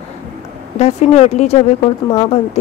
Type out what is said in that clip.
Definitely जब एक औरत माँ बनती।